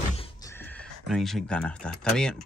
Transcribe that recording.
No inyecta nafta. Está bien.